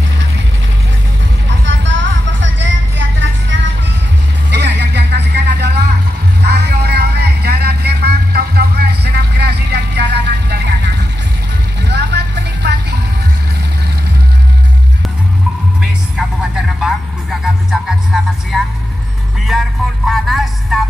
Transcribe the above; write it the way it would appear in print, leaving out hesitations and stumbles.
Mas Santo, apa saja yang diatraksikan nanti? Iya, yang diatraksikan adalah tari ore-ore, jaran kepang, tok-tok, senam kreasi, dan jaranan dari anak-anak. Selamat menikmati. Miss Kabupaten Rembang juga kami ucapkan selamat siang. Biarpun panas, tapi